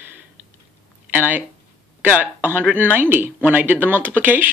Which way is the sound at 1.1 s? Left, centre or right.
Right.